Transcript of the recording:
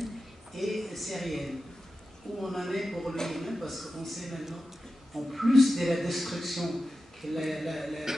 et syrienne. Où on en est pour le Yémen? Parce qu'on sait maintenant, en plus de la destruction que la